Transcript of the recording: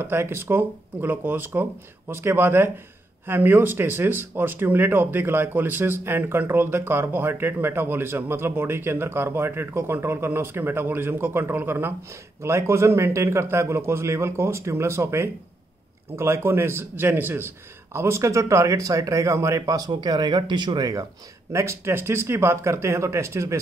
करता है किसको? ग्लूकोज को। उसके बाद है हेमियोस्टेसिस और stimulate of the glycolysis and control the carbohydrate metabolism, मतलब बॉडी के अंदर कार्बोहाइड्रेट को कंट्रोल करना, उसके मेटाबॉलिज्म को कंट्रोल करना। ग्लाइकोजन मेंटेन करता है ग्लूकोज लेवल को, stimulus of A glycogenesis. अब उसका जो टारगेट साइट रहेगा हमारे पास वो क्या रहेगा? टिश्यू रहेगा। नेक्स्ट टेस्टिस की बात करते हैं तो टेस्टिस।